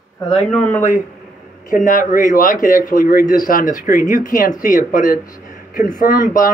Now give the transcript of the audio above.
Because I normally cannot read. Well, I could actually read this on the screen. You can't see it, but it's confirmed.